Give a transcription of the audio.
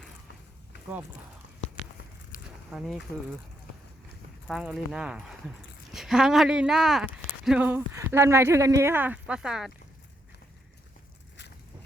ก็ อันนี้คือ ช้างอารีนา ช้างอารีนาโนรันหมายถึงอันนี้ค่ะ ปราสาท